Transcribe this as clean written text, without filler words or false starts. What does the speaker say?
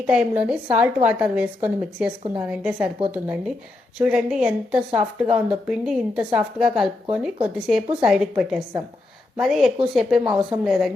ఈ టైంలోనే salt water వేసుకొని మిక్స్ చేసుకున్నారంటే సరిపోతుందండి. చూడండి ఎంత సాఫ్ట్గా ఉందో పిండి. ఇంత సాఫ్ట్గా కలుపుకొని కొద్దిసేపు సైడ్కి పెట్టేస్తాం. మరి ఎక్కువసేపు ఏం అవసరం లేదండి.